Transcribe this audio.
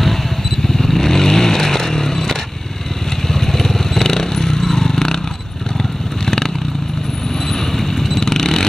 (no speech)